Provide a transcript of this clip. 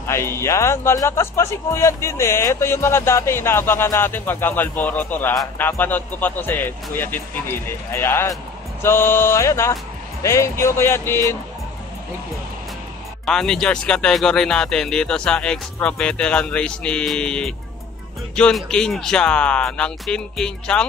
Ayan, malakas pa si Kuya Din eh. Ito yung mga dati inaabangan natin pagka Marlboro Tour ha. Napanood ko pa to si Kuya Din pinili. Ayan. So, ayan ha. Thank you, Kuya Din. Thank you. Managers category natin dito sa Ex-Pro Veteran Race ni Jun Kincha ng Team Kincha.